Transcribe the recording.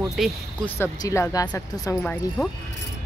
मोटे कुछ सब्जी लगा सकथो संगवारी हो।